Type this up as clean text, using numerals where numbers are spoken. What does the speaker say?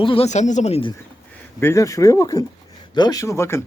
Oldu lan, sen ne zaman indin? Beyler şuraya bakın. Daha şunu bakın.